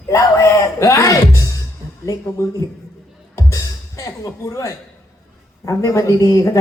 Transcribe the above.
เราเอง เฮ้ย เล็กกว่ามึงอีก แม่หัวกูด้วย ทำให้มันดีๆเข้าใจ